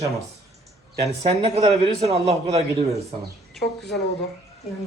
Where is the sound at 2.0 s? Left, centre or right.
Right.